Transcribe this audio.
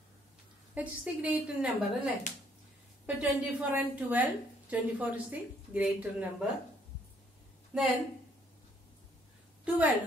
That is the greater number, അല്ലേ? ഇപ്പൊ 24 and 12, 24 is the greater number. Then 12.